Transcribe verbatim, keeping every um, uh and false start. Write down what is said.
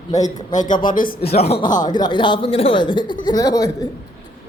Make makeup artist ആ graph ഇങ്ങനെ പോയത്, ഇങ്ങനെ പോയത്.